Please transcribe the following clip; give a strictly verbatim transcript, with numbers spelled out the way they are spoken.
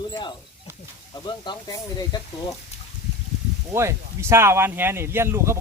รู้แล้ว เอาเบื้องต้องแตงไม่ได้จักตัว โอ้ยวิชาวานแหนี่เรียนรู้ก็